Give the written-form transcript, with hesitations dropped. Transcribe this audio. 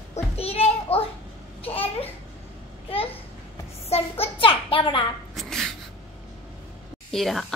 उतरे और फिर सन को चाटा बड़ा। ये रहा।